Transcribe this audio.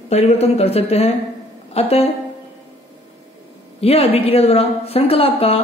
परिवर्तन कर सकते हैं। अतः यह अभिक्रिया द्वारा श्रृंखला का